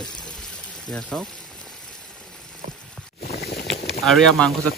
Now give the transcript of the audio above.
এয়া চাওক। আৰু ইয়াৰ মাংস।